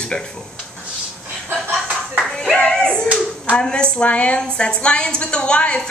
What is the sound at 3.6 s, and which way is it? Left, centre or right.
A man's voice, centre.